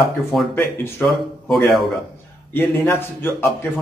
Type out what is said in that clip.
आपके फोन पे इंस्टॉल हो गया होगा। ये लिनक्स जो आपके फोन।